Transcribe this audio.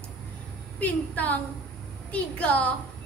Bintang 3.